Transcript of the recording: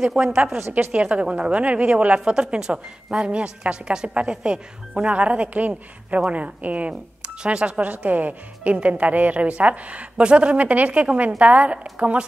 Di cuenta, pero sí que es cierto que cuando lo veo en el vídeo o en las fotos pienso, madre mía, casi casi parece una garra de Kleenex. Pero bueno, son esas cosas que intentaré revisar. Vosotros me tenéis que comentar cómo os